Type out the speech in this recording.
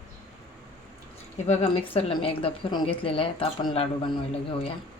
हे बघा, मिक्सरला मी एकदा फिरून घेतलेलं आहे. आता आपण लाडू बनवायला घेऊया.